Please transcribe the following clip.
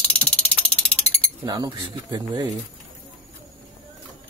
Nek anu wis ben wae.